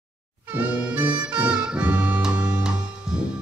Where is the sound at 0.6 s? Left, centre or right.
Centre.